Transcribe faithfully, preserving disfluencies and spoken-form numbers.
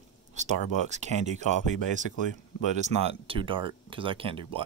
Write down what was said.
Starbucks candy coffee, basically, but it's not too dark because I can't do black.